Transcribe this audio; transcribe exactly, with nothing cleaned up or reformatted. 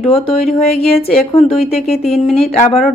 Do তৈরি হয়ে গিয়েছে। এখন দুই থেকে তিন মিনিট আবারও।